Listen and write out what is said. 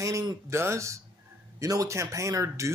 Campaigning does? You know what campaigner do?